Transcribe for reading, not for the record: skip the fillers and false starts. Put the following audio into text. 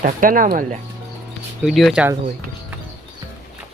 ધક્કા ના માર લે, વિડીયો ચાલુ હોય કે.